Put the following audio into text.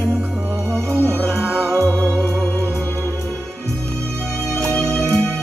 ของเรา